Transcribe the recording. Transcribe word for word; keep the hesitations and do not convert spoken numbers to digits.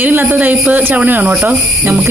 ഇല്ലാത്ത ടൈപ്പ് ചവണി വേണം കേട്ടോ നമുക്ക്.